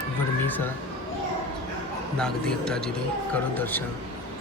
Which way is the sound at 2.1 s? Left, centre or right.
Centre.